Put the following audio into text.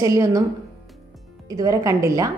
ശല്യമൊന്നും ഇതുവരെ കണ്ടില്ല.